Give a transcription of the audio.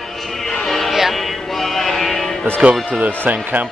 Yeah. Let's go over to the San